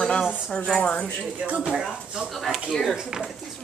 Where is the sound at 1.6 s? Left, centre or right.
Centre.